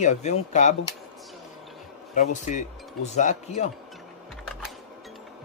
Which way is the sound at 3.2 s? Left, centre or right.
Left.